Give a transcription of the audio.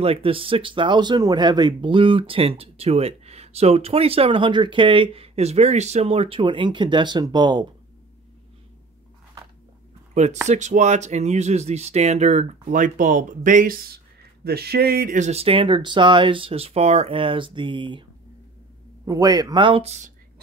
Like this 6000 would have a blue tint to it. So 2700K is very similar to an incandescent bulb. But it's 6 watts and uses the standard light bulb base. The shade is a standard size as far as the way it mounts.